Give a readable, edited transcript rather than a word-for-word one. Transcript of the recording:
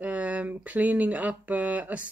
cleaning up a